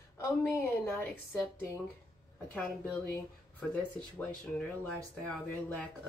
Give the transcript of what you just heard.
Of men not accepting accountability for their situation, their lifestyle, their lack